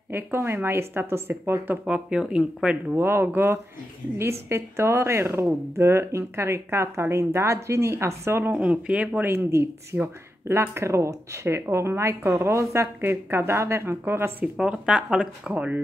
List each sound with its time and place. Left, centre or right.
0.1 s a woman's voice: right
1.9 s speech: centre
2.9 s a woman's voice: right
8.5 s speech: centre
9.2 s a woman's voice: right
14.4 s speech: centre